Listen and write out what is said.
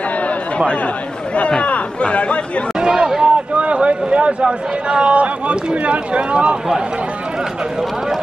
不好意思。各位回主要小心哦，注意安全哦。